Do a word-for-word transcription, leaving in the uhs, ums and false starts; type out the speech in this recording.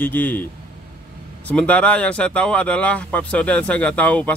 Gigi. Sementara yang saya tahu adalah Pepsodent, saya nggak tahu.